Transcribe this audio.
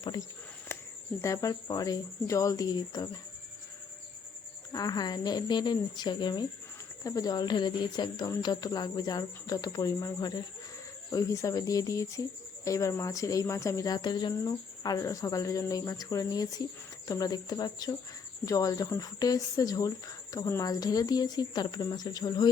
পরেই দেওয়ার পরে জল দিয়ে দিতে হবে। হ্যাঁ, নেড়ে নিচ্ছি আগে আমি, তারপর জল ঢেলে দিয়েছি একদম যত লাগবে, যার যত পরিমাণ ঘরের ওই হিসাবে দিয়ে দিয়েছি। এইবার এই মাছ আমি রাতের জন্য আর সকালের জন্য এই মাছ করে নিয়েছি। তোমরা দেখতে পাচ্ছ জল যখন ফুটে এসছে ঝোল, তখন মাছ ঢেলে দিয়েছি। তারপরে মাছের ঝোল হয়ে।